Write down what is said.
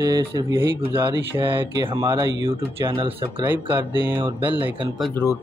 सिर्फ यही गुजारिश है कि हमारा YouTube channel subscribe कर दें और बेल आइकन पर ज़रूर।